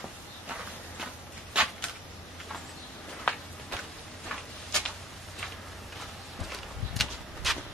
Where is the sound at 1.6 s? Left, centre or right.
Centre.